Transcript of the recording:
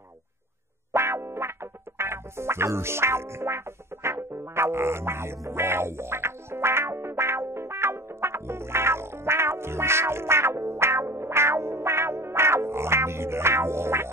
I'm thirsty. I need Wawa. Oh yeah, I'm thirsty. I need that Wawa.